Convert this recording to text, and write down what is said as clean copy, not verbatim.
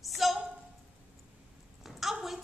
So I went.